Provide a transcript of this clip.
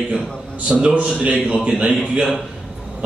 സന്തോഷത്തിലേക്കും ഒക്കെ നയിക്കുക.